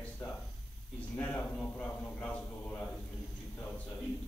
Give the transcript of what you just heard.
Teksta, iz neravnopravnog razgovora između čitaoca i